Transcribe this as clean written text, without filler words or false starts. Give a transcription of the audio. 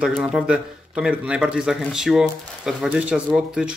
Także naprawdę to mnie najbardziej zachęciło. Za 20 zł.